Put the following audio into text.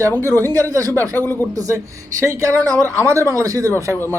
এবং কি রোহিঙ্গারা যেসব ব্যবসাগুলো করতেছে সেই কারণে আবার আমাদের বাংলাদেশিদের ব্যবসা।